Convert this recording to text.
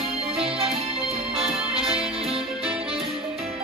(no speech)